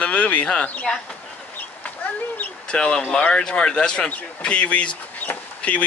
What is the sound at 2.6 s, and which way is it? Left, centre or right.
Speech, centre.